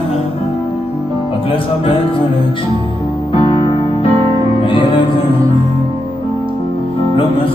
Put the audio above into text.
רק לחבק ולהקשיב. הילד ואני לא.